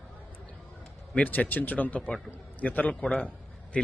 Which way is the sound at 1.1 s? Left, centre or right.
Left.